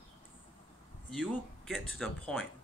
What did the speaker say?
You will get to the point.